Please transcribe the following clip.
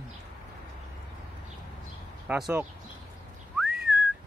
Pasok.